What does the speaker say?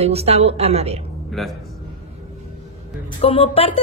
De Gustavo A. Madero. Gracias. Como parte